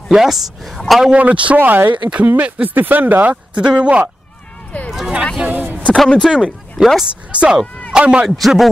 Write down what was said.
Yes? I want to try and commit this defender to doing what? To coming to me. Yes? So, I might dribble.